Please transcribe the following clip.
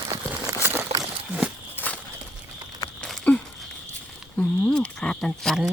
ขาตันๆ